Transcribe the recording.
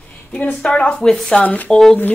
You're going to start off with some old